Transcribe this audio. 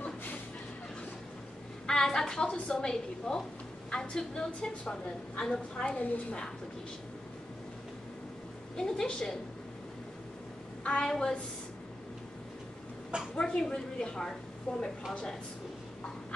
As I talked to so many people, I took little tips from them and applied them into my application. In addition, I was working really, really hard for my project at school.